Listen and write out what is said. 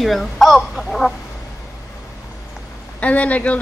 Zero. Oh. And then a girl.